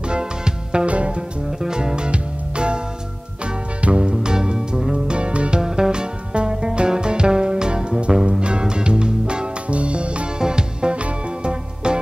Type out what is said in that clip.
(no speech)